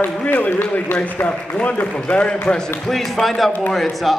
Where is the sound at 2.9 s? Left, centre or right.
Centre.